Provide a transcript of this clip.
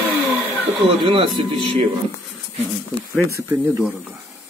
Около 12 тысяч евро. В принципе, недорого.